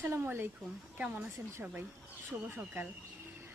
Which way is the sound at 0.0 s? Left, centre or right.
Right.